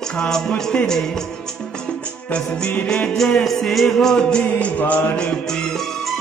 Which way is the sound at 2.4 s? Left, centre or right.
Centre.